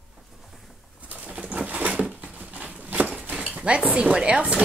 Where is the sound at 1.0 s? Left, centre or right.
Right.